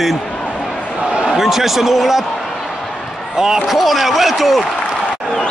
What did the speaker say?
In. Winchester on the overlap. Oh, corner, well done.